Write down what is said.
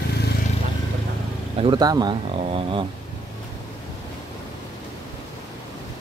Lagi pertama. Oh.